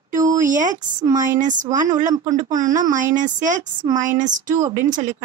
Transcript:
2x minus 1 உள்ள கொண்டு போனோம்னா minus X minus 2 அப்படின்னு சொல்லி.